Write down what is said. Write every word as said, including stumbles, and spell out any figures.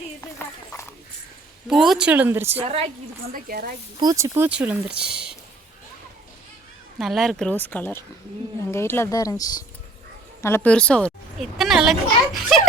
பூச்சி விழுந்துருச்சு. பூச்சி பூச்சி விழுந்துருச்சு. நல்லா இருக்கு ரோஸ் கலர். எங்கள் வீட்டில் தான் இருந்துச்சு. நல்லா பெருசாக வரும். எத்தனை அழகு.